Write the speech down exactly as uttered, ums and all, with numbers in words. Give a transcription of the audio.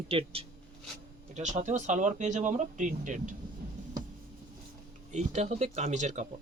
Printed, এটার সাথেও সালোয়ার পেয়ে যাবো আমরা প্রিন্টেড। এইটা হবে কামিজের কাপড়।